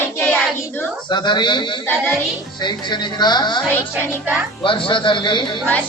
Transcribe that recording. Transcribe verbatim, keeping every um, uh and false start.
ಆಯ್ಕೆಯಾಗಿದ್ದು ಸದರಿ ಸದರಿ ಶೈಕ್ಷಣಿಕ ಶೈಕ್ಷಣಿಕ ವರ್ಷದಲ್ಲಿ.